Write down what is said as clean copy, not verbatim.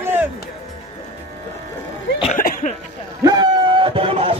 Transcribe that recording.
No Autonomous.